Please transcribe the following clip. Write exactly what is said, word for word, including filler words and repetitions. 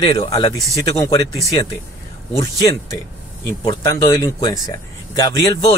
A las diecisiete con cuarenta y siete, urgente, importando delincuencia. Gabriel Boric.